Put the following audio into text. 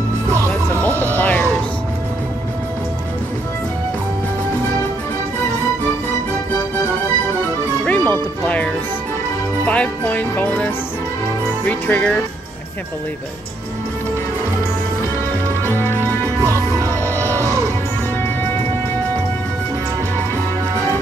Got some multipliers. 3 multipliers. 5 coin bonus. Retrigger. I can't believe it.